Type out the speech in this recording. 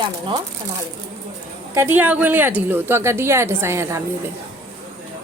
ရမယ်နော်ခဏလေးကတိယကွင်းလေးကဒီလိုသူကကတိယရဲ့ဒီဇိုင်းကဒါမျိုးလေး။